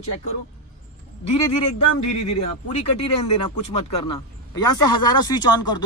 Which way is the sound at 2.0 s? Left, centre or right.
Left.